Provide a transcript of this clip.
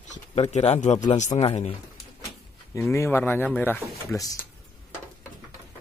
Perkiraan 2 bulan setengah ini. Ini warnanya merah bles.